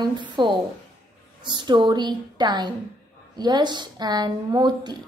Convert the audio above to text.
4. Story time. Yash and Moti.